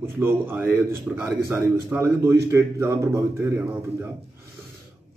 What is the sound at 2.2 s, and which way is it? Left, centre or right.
Speech, right.